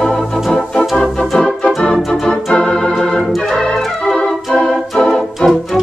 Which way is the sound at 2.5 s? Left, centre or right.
Left.